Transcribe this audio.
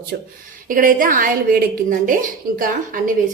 ఇక్కడైతే ఆయిల్ వేడెక్కిందండి. ఇంకా అన్ని.